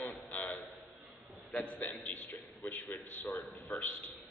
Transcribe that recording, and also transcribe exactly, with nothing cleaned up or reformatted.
Uh, that's the empty string, which would sort first.